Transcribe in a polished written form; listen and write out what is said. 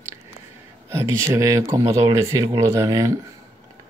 Aquí se ve como doble círculo también.